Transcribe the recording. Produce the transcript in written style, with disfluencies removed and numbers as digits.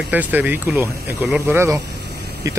Este vehículo en color dorado. Y